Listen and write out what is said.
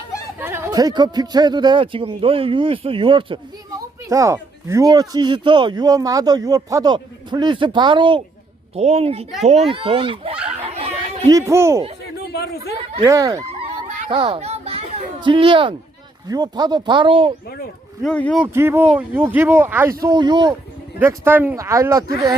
Take a picture 해도 돼. 지금 너의 yours. 자, your sister, your mother, your father, please borrow, don't, don't, don't. If. No borrow, sir. 예. 자, 질리안, your father borrow, you give, I saw you. Next time I not give.